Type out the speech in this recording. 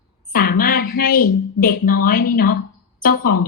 สามารถให้เด็กน้อยนี่เนาะเจ้าของ